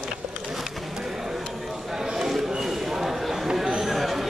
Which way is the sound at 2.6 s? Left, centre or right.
Centre.